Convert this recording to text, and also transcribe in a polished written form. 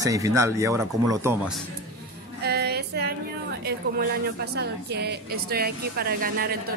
Semifinal, y ahora, ¿cómo lo tomas? Este año es como el año pasado, que estoy aquí para ganar el torneo.